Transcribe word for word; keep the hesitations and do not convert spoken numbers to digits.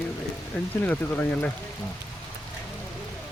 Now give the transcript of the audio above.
എഞ്ചിന് കത്തി തുടങ്ങിയല്ലേ?